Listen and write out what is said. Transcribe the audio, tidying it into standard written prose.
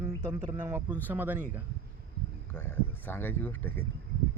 तंत्रज्ञान वापरून समाधानी आहे का? काय आता सांगायची गोष्ट आहे का ती?